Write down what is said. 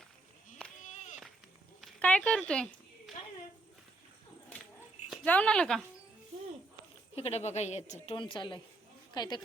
काय करतोय? जाऊन आला का? इकडे बघा, यायचं तोंड चालू आहे काय तर.